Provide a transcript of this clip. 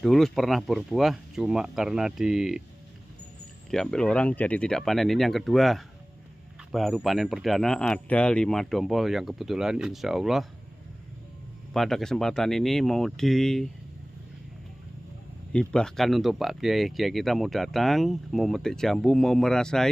Dulu pernah berbuah, cuma karena diambil orang jadi tidak panen. Ini yang kedua, baru panen perdana, ada 5 dompol yang kebetulan insya Allah pada kesempatan ini mau dihibahkan untuk Pak Kiai. Kiai kita mau datang, mau metik jambu, mau merasai.